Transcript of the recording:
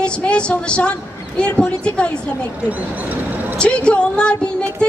Geçmeye çalışan bir politika izlemektedir. Çünkü onlar bilmektedir.